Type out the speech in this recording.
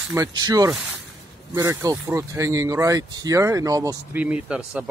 Mature miracle fruit hanging right here in almost 3 meters above.